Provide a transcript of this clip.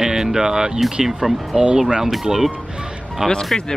And you came from all around the globe. It was crazy.